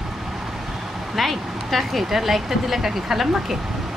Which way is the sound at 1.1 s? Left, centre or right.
Centre.